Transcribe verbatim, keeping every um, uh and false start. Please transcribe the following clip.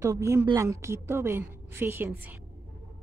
Bien blanquito, ven, fíjense.